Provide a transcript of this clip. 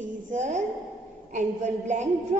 Scissor and one blank.